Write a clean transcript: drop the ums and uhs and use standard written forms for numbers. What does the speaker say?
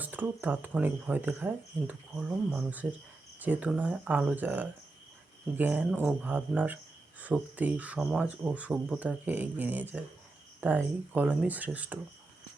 অস্ত্র তাৎক্ষণিক ভয় দেখায়, কিন্তু কলম মানুষের চেতনায় আলো জ্বালায়। জ্ঞান ও ভাবনার শক্তি সমাজ ও সভ্যতাকে এগিয়ে নিয়ে যায়। তাই কলমই শ্রেষ্ঠ।